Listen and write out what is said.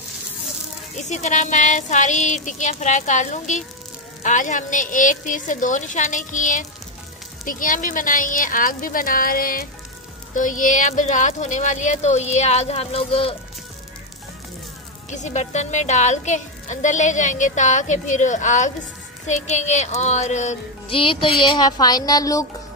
इसी तरह मैं सारी टिक्कियाँ फ्राई कर लूँगी। आज हमने एक तीर से दो निशाने किए हैं, टिक्कियाँ भी बनाई हैं, आग भी बना रहे हैं। तो ये अब रात होने वाली है, तो ये आग हम लोग किसी बर्तन में डाल के अंदर ले जाएंगे ताकि फिर आग सेकेंगे। और जी तो ये है फाइनल लुक।